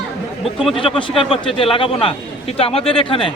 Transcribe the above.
মুখ্যমন্ত্রী যখন স্বীকার করছে যে লাগাবো না, কিন্তু আমাদের এখানে।